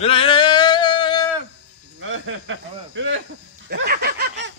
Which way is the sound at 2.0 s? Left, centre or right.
Right.